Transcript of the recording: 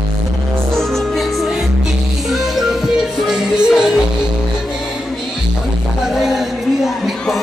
Solo pienso en ti, eres la reina de mi vida. La reina de mi vida.